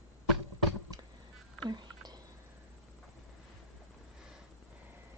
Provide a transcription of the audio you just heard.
Alright.